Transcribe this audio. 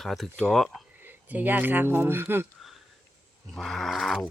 ขาถึกเจาะ ฉายาขาหอม ว้าว